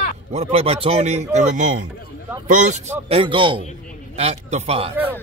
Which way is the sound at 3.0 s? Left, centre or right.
Right.